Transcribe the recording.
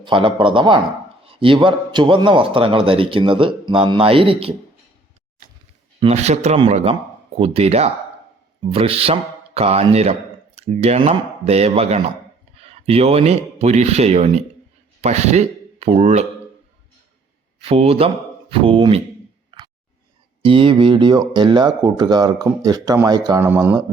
ഫലപ്രദമാണ്. ഇവർ ചുവന്ന വസ്ത്രങ്ങൾ ധരിക്കുന്നത് നന്നായിരിക്കും. നക്ഷത്രമൃഗം കുതിര, വൃക്ഷം കാഞ്ഞിരം, ഗണം ദേവഗണം, യോനി പുരുഷയോനി, പക്ഷി പുള്ള്, ഭൂതം ഭൂമി. ഈ വീഡിയോ എല്ലാ കൂട്ടുകാർക്കും ഇഷ്ടമായി കാണുമെന്ന്.